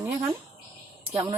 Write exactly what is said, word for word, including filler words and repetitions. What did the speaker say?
এখানে কেমন।